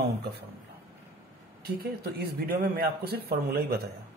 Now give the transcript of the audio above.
का फॉर्मूला। ठीक है, तो इस वीडियो में मैं आपको सिर्फ फॉर्मूला ही बताया।